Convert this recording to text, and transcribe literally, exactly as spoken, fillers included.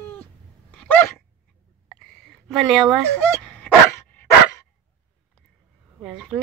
Vanilla. Where's